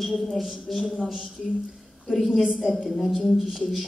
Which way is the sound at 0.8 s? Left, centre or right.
Centre.